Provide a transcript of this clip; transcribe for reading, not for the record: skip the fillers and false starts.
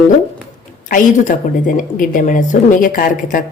ಒಂದು 5 ತಗೊಂಡಿದ್ದೇನೆ ಗಿಡ್ಡ ಮೆಣಸು. ನಿಮಗೆ ಖಾರಕ್ಕೆ ತಕ್ಕ.